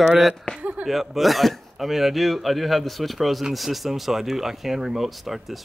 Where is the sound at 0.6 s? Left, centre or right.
Right.